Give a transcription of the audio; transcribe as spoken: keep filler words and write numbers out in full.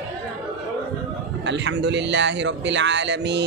আলহামদুলিল্লাহি রাব্বিল আলামিন।